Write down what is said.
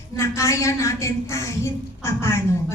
Na kaya natin kahit papano.